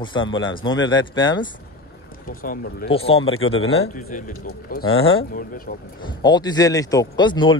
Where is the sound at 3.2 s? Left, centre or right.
Left.